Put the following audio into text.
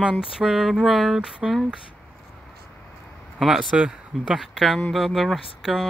Mansfield Road, folks. And that's the back end of the Rathgar